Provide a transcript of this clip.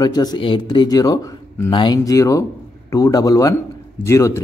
వచ్చేసి 8309021103.